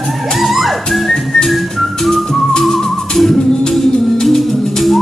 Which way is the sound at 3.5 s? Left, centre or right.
Centre.